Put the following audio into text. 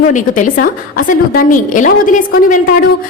నీకు తెలుసా? అసలు దాన్ని ఎలా వదిలేసుకొని వెళ్తాడు?